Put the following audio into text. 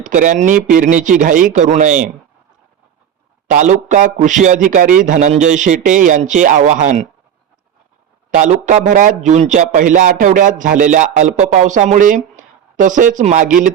शेतकऱ्यांनी पेरणीची घाई करू नये. तालुका कृषी अधिकारी धनंजय शेटे यांचे आवाहन. तालुकाभरात जूनच्या पहिल्या आठवड्यात झालेल्या अल्प पावसामुळे तसेच मागील